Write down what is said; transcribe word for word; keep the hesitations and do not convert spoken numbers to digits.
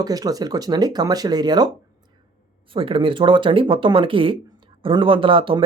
లొకేషన్లో సేల్కి వచ్చిందండి, కమర్షియల్ ఏరియాలో. సో ఇక్కడ మీరు చూడవచ్చండి, మొత్తం మనకి రెండు వందల తొంభై.